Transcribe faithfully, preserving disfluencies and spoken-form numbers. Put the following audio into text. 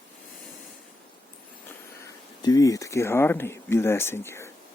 Дві такі гарні, білесенькі.